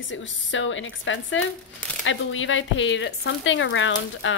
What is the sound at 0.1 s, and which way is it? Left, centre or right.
A woman's voice, left.